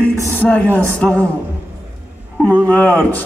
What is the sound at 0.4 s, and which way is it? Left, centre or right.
Music, left.